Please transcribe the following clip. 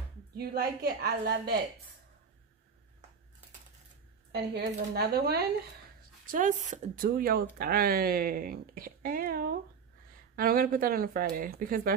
You like it? I love it. And here's another one. Just do your thing. Ew. I'm going to put that on a Friday because by